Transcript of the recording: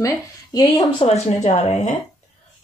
में यही हम समझने जा रहे हैं।